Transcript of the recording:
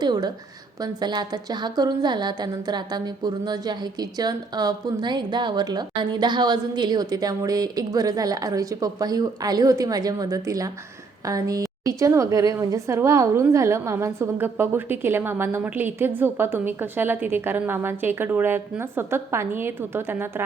तेवढं. पण चला, आता चहा करून झाला. त्यानंतर आता मी पूर्ण जे आहे किचन पुन्हा एकदा आवरलं आणि 10 वाजून गेले होते, त्यामुळे एक बरं झालं आरोहीचे पप्पाही आले होते माझ्या मदतीला आणि किचन वगैरे म्हणजे सर्व आवरून झालं. मामांसोबत गप्पा गोष्टी केल्या. मामांना म्हटलं इथेच झोपा तुम्ही, कशाला तिथे, कारण मामांच्या एका डोळ्यातनं सतत पाणी येत होतं, त्यांना त्रास.